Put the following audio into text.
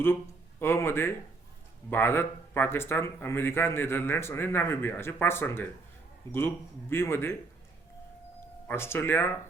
Group अ मध्ये Bharat, Pakistan, America, Netherlands आणि Namibia असे पाच संघ आहे. ग्रुप बीमध्ये ऑस्ट्रेलिया.